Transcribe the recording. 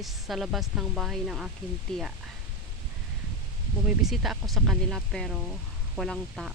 Sa labas ng bahay ng aking tiya. Bumibisita ako sa kanila pero walang tao.